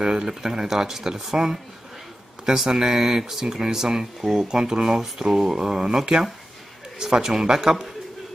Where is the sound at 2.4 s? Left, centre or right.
Centre.